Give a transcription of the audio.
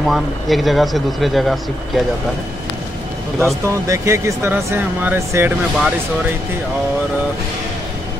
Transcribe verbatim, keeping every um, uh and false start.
सामान एक जगह से दूसरे जगह शिफ्ट किया जाता है। तो दोस्तों देखिए किस तरह से हमारे शेड में बारिश हो रही थी और।